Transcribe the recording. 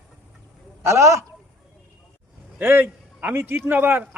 Hello. এই আমি kidnapper.